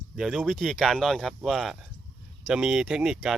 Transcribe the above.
เดี๋ยวดูวิธีการร่อนครับว่า จะมีเทคนิคการ